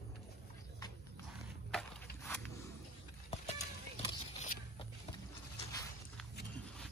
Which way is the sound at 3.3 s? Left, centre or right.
Centre.